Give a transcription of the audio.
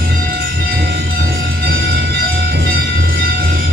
(no speech)